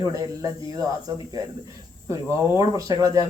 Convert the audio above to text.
എല്ലാം ജീവിതം ആസ്വദിക്കുമായിരുന്നു. ഒരുപാട് പ്രശ്നങ്ങളാണ് ഞാൻ.